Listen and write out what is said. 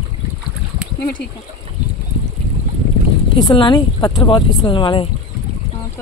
नहीं, मैं ठीक हूँ। फिसलना नहीं, पत्थर बहुत फिसलने वाले हैं। हाँ।